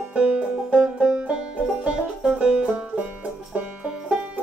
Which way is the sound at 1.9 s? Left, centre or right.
Right.